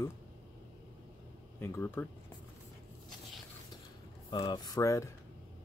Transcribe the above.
And Rupert. Fred.